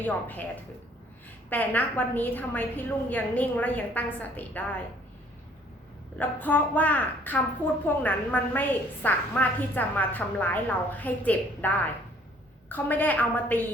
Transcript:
ยอมแพ้เธอ แต่ณวันนี้ทำไมพี่ลุงยังนิ่งและยังตั้งสติได้ และเพราะว่าคำพูดพวกนั้นมันไม่สามารถที่จะมาทำร้ายเราให้เจ็บได้ เขาไม่ได้เอามาตี